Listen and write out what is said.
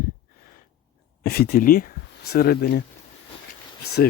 Фітілі всередині. Все.